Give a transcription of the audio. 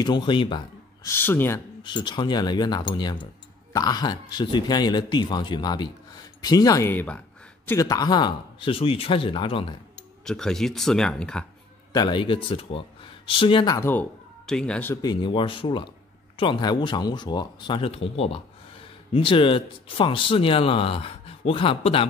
种很一般，10年是常见的袁大头年份，大汉是最便宜的地方军阀币，品相也一般。这个大汉啊是属于全身拿状态，只可惜字面你看带了一个字戳。10年大头，这应该是被你玩熟了，状态无伤无说，算是通货吧。你这放10年了，我看不但。